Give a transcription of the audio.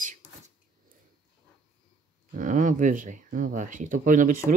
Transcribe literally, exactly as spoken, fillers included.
No, wyżej. No właśnie, to powinno być.